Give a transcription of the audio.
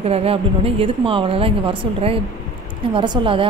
இருக்கிறாரு அப்படின்னோடனே, எதுக்குமா அவரெல்லாம் இங்கே வர சொல்கிற, வர சொல்லாத.